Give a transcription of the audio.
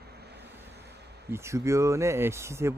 이 주변의 시세.